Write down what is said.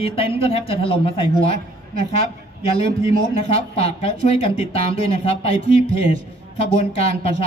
เต็นท์ก็แทบจะถล่มมาใส่หัวนะครับ อย่าลืมพีมูฟนะครับฝากช่วยกันติดตามด้วยนะครับ ไปที่เพจขบวนการประชา